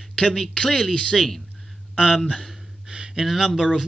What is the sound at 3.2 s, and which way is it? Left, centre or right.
Speech, centre.